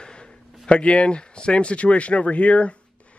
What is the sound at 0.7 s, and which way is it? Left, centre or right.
Speech, left.